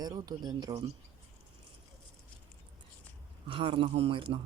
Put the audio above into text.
Рододендрон. Гарного мирного.